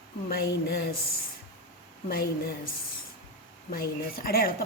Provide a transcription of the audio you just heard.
Minus minus minus அடையாளத்தை.